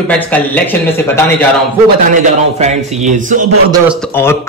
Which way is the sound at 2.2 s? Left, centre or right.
Right.